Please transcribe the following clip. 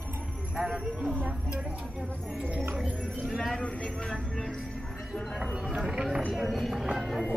Claro, tengo las flores.